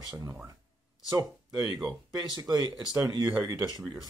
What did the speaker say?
First thing in the morning. So there you go. Basically, it's down to you how you distribute your